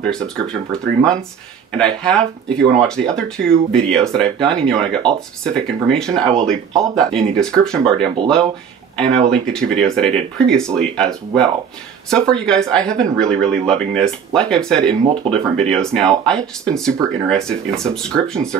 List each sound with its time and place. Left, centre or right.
0.0 s speech: centre
9.1 s speech: centre
14.9 s speech: right
15.5 s speech: centre